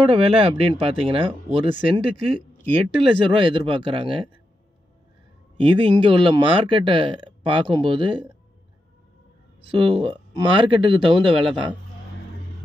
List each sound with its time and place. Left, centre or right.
0.0 s speech: right
5.6 s speech: right
9.7 s speech: right